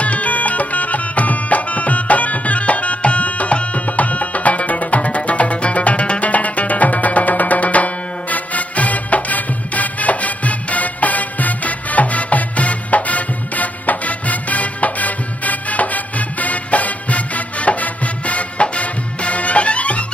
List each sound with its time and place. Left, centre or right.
0.0 s music: left